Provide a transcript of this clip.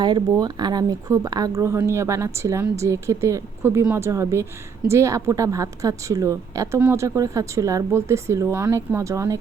ভাইয়ের বউ আর আমি খুব আগ্রহ নিয়ে বানাচ্ছিলাম যে খেতে খুবই মজা হবে। যে আপুটা ভাত খাচ্ছিল এত মজা করে খাচ্ছিল আর বলতেছিল অনেক মজা, অনেক।